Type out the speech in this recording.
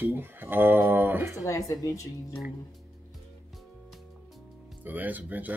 What's the last adventure you've done? The last adventure.